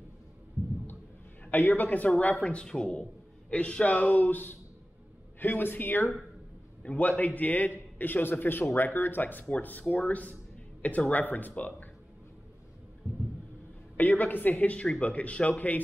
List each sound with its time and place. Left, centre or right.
1.4 s a man's voice: left
6.8 s a man's voice: left
13.0 s a sound: right
13.9 s a man's voice: left